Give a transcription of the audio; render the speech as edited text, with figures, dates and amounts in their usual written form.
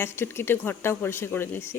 এক চুটকিতে ঘরটাও পরিষ্কার করে নিছি।